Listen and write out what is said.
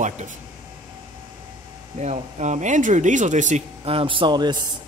Now, Andrew Diesel Ducey saw this.